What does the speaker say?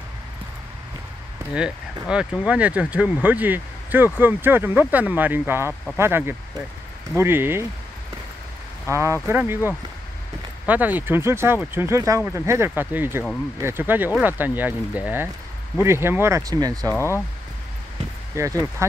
예, 중간에 저 뭐지? 저 좀 높다는 말인가? 바닥에 물이. 아, 그럼 이거 바닥에 준설 작업을 좀 해야 될 것 같아요. 여기 지금. 예, 저까지 올랐다는 이야기인데, 물이 해몰아치면서, 예, 저걸.